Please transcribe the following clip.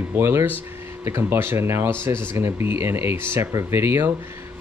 Boilers. The combustion analysis is going to be in a separate video.